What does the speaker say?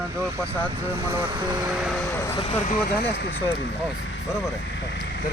जवळपास आज मला वाटतं 70 दिवस झाले असतील सोयाबीन. हो. बरोबर आहे. तर.